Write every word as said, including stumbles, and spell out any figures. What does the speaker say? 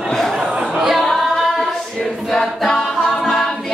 Ja, Schimpfwörter haben.